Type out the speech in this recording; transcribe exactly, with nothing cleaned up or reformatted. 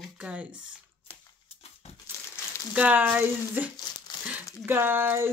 Guys, guys, guys.